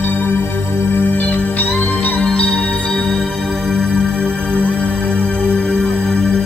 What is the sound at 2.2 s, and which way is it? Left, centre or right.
Music, left.